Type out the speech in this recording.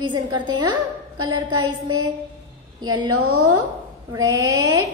Division करते हैं colour का इसमें येलो, रेड।